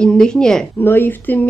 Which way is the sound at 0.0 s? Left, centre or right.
Centre.